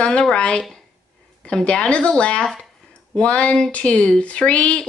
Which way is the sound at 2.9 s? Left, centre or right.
Left.